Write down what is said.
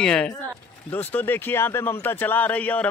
हैं। दोस्तों देखिए यहाँ पे ममता चला रही है और।